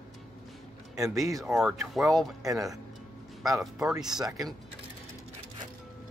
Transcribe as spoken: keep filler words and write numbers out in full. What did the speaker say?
And these are twelve and a, about a thirty second.